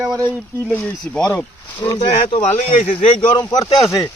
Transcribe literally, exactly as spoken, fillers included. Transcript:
আবার এই কি লই আইছি বরফ। হ্যাঁ, তো ভালোই হয়েছে, যেই গরম পড়তে আছে।